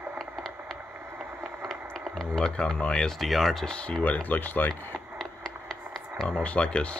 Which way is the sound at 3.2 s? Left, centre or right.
Centre.